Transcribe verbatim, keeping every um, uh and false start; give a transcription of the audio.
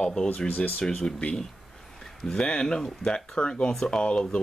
All those resistors would be. Then that current going through all of those.